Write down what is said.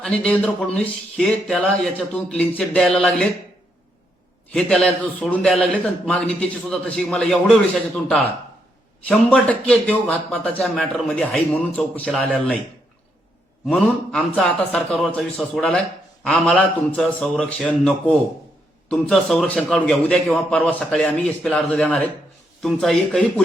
आणि देवेंद्र फडणवीस हे त्याला याच्यातून क्लीन चिट द्यायला लागलेत, हे त्याला याच्यातून सोडून द्यायला लागलेत आणि मागणी त्याची सुद्धा तशी मला एवढ्या वेळेस याच्यातून टाळा. 100% देव घातपाताच्या मॅटरमध्ये हाई म्हणून चौकशीला आलेला नाही. म्हणून आमचा आता सरकारवरचा विश्वास उडालाय. आम्हाला तुमचं संरक्षण नको, तुमचं संरक्षण काढून घ्या. उद्या किंवा परवा सकाळी आम्ही एसपीला अर्ज देणार आहेत. तुमचा एकही.